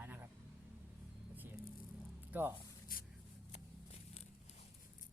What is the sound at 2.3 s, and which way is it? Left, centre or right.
Speech, right.